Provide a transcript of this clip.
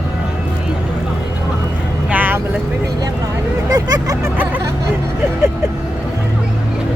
งามไปเลย ไม่มีเรียบร้อย